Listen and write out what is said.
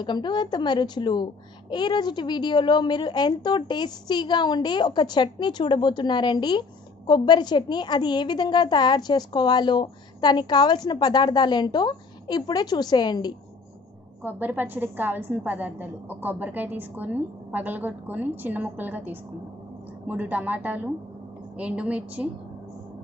Welcome to అత్తమ్మ రుచులు. ఈ రోజు వీడియోలో మీరు ఎంతో టేస్టీగా ఉండే ఒక చట్నీ చూడబోతున్నారండి, కొబ్బరి చట్నీ. అది ఏ విధంగా తయారు చేసుకోవాలో, దానికి కావాల్సిన పదార్థాలు ఏంటో ఇప్పుడే చూసేయండి. కొబ్బరి పచ్చడికి కావాల్సిన పదార్థాలు: ఒక కొబ్బరికాయ తీసుకొని పగలగొట్టుకొని చిన్న ముక్కలుగా తీసుకున్నాం. 3 టమాటాలు, ఎండుమిర్చి.